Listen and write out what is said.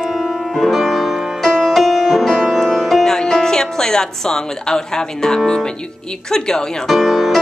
Now you can't play that song without having that movement. You could go, you know.